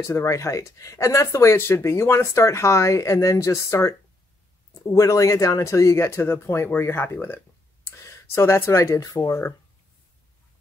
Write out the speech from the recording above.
To the right height. And that's the way it should be. You want to start high and then just start whittling it down until you get to the point where you're happy with it. So that's what I did for